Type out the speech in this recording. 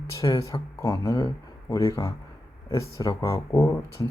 전체 사건을 우리가 S라고 하고.